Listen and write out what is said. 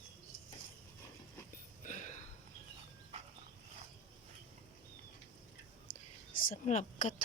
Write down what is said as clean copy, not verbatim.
สำหรับกระ